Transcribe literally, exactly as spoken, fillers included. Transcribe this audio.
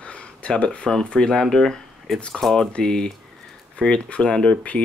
Tablet from Freelander. It's called the Freelander P.